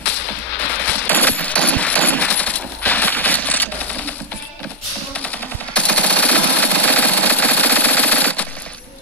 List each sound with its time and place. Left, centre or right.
0.8 s coin: left
5.2 s machine gun: left